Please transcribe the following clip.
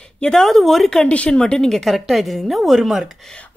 ஏதாவது ஒரு கண்டிஷன் மட்டும் நீங்கள் கரெக்டாக எழுதிருந்தீங்கன்னா ஒரு மார்க்.